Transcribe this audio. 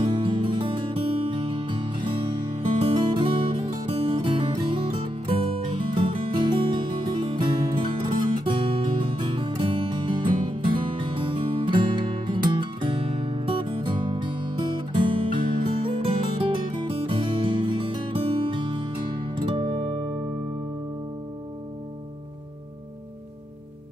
(no speech)